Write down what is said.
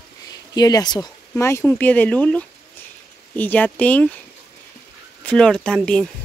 E olha só, mais um pé de lulo e já tem flor também.